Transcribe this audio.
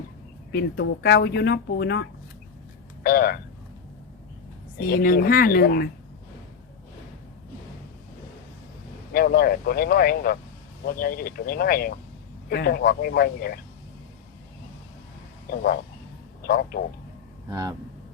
เป็นตัวเก่าอยู่เนาะปูเนาะ เออ 4151นะ แมวน้อยตัวน้อยๆเองดอกบ่ใหญ่ดิตัวน้อยๆเองคือจังออกใหม่ๆเนี่ยจังว่าสองตัว ครับ